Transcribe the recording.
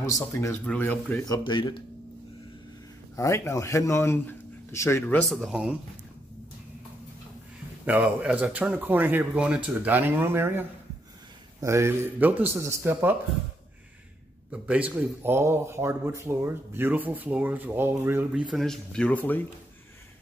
Was something that's really updated. All right, now heading on to show you the rest of the home. Now, as I turn the corner here, we're going into the dining room area. I built this as a step up, but basically all hardwood floors, beautiful floors, all really refinished beautifully.